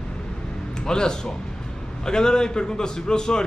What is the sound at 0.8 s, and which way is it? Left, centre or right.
A man's voice, centre.